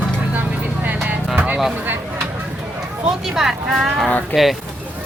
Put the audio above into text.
Şuradan bir 1000 TL Ha, al al. Cebimize. 40 บาทค่ะ Okay.